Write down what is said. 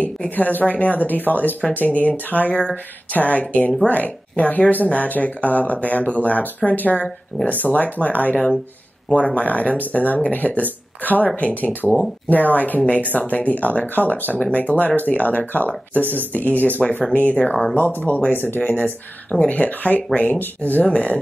Because right now the default is printing the entire tag in gray. Now here's the magic of a BambuLabs printer. I'm going to select my item, one of my items, and I'm going to hit this color painting tool. Now I can make something the other color. So I'm going to make the letters the other color. This is the easiest way for me. There are multiple ways of doing this. I'm going to hit height range, zoom in.